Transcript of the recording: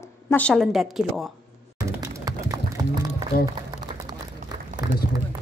na shalyndet ki lyoh.